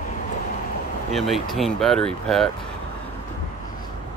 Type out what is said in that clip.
M18 battery pack.